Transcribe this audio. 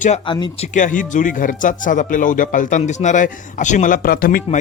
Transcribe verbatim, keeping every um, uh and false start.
आणि चिक्या ही जोडी घरचाच साज आपल्याला उद्या पालताना दिसणार आहे, अशी मला प्राथमिक माहिती.